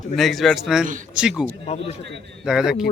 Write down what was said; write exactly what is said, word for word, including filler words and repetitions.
Next batsman চিকু, দেখা যাক কি।